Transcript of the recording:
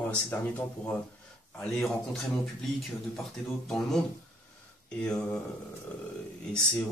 Ces derniers temps pour aller rencontrer mon public de part et d'autre dans le monde. Et c'est.